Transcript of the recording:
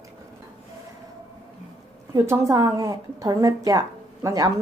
요청사항에 덜 맵게, 아니 안.